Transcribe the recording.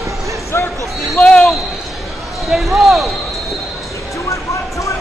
Circle, stay low. Stay low. 2 and 1, 2 and